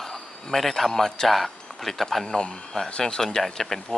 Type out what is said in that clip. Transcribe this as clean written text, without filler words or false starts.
ไม่ได้ทำมาจากผลิตภัณฑ์นมซึ่งส่วนใหญ่จะเป็นพวก